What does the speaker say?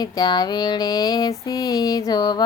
त्यावेळेसी.